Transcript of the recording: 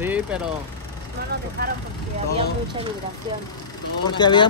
Sí, pero no nos dejaron porque había mucha inmigración. Porque había